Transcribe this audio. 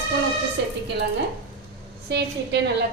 Spoon உப்பு சேர்த்திக்கலாங்க. சேர்த்திட்டு நல்லா.